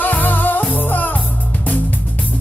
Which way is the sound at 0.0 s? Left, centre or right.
Left.